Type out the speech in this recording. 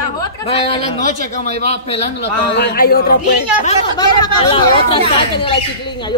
Va a llegar la noche como ahí va pelándola todavía. Hay otra pues. Niños, que esto quiere La otra está teniendo la chiclín. Hay